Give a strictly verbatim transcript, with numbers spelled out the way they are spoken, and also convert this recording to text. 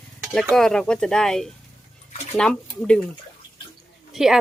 แล้วก็เราก็จะได้น้ำดื่มที่อ